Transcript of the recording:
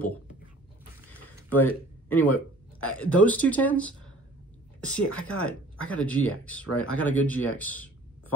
But anyway, those two tins, see, I got a GX, right? I got a good GX.